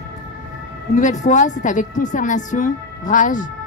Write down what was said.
Une nouvelle fois, c'est avec consternation, rage.